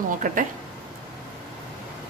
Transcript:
നോക്കട്ടെ.